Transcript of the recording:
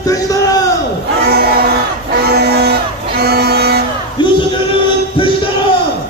퇴진하라! 윤석열은 퇴진하라!